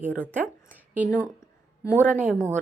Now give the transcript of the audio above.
ಇರುತ್ತೆ. ಇನ್ನು ಮೂರನೇ.